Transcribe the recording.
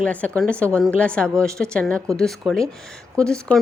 Glass ಹಾಕ್ಕೊಂಡು so ಒಂದು glass ಆಗುವಷ್ಟು ಚೆನ್ನಾಗಿ ಕುದಿಸ್ಕೊಳ್ಳಿ. ಕುದಿಸ್ಕೊಂಡು.